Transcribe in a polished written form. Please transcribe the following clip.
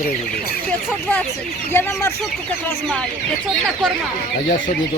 520. Я на маршрутку якраз маю. 500 на корма. А я сьогодні до